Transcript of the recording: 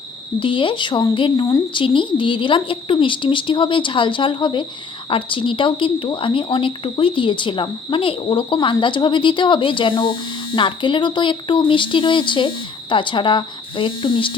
দিয়ে সঙ্গে নুন চিনি দিয়ে দিলাম। একটু মিষ্টি মিষ্টি হবে, ঝাল ঝাল হবে। আর চিনিটাও কিন্তু আমি অনেকটুকুই দিয়েছিলাম, মানে ওরকম আন্দাজভাবে দিতে হবে যেন নারকেলেরও তো একটু মিষ্টি রয়েছে, তাছাড়া একটু মিষ্টি।